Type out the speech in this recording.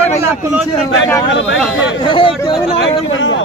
भैया पीछे हो। क्यों ना।